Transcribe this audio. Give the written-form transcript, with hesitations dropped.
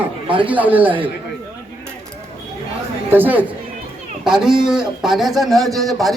मार्गी लावलेला आहे. तसेच पाण्याचा नळ जे बारीक.